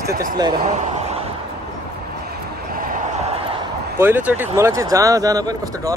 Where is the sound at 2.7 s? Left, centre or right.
Right.